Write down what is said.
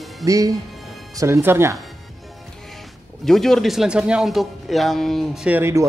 Di silencernya. Jujur di silencernya untuk yang seri 2